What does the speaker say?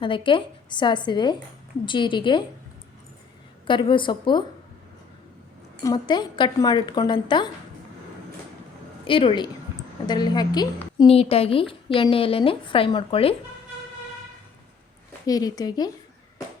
ಅದಕ್ಕೆ ಸಾಸಿವೆ, ಜೀರಿಗೆ, ಕರಿಬೇವು ಸೊಪ್ಪು ಮತ್ತು ಕಟ್ ಮಾಡಿಟ್ಕೊಂಡಂಥ ಈರುಳ್ಳಿ ಅದರಲ್ಲಿ ಹಾಕಿ ನೀಟಾಗಿ ಎಣ್ಣೆಯಲ್ಲೇ ಫ್ರೈ ಮಾಡ್ಕೊಳ್ಳಿ. ಈ ರೀತಿಯಾಗಿ.